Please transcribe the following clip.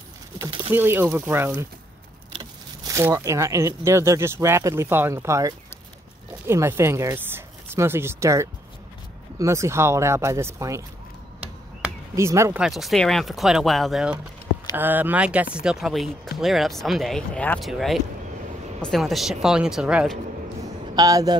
Completely overgrown. And they're just rapidly falling apart in my fingers. It's mostly just dirt. Mostly hollowed out by this point. These metal parts will stay around for quite a while, though. My guess is they'll probably clear it up someday. They have to, right? Unless they want this shit falling into the road. The